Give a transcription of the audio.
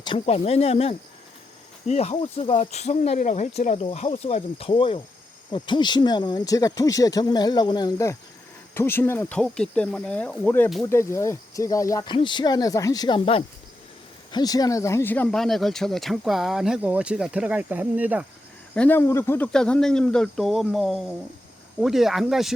잠깐, 왜냐하면 이 하우스가 추석날이라고 할지라도 하우스가 좀 더워요. 2시면은 제가 2시에 경매하려고 하는데 2시면은 더웠기 때문에 오래 못하죠. 제가 약 1시간에서 1시간 반, 1시간에서 1시간 반에 걸쳐서 잠깐 하고 제가 들어갈까 합니다. 왜냐하면 우리 구독자 선생님들도 뭐 어디에 안 가시고.